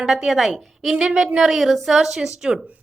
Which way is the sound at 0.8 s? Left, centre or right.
Centre.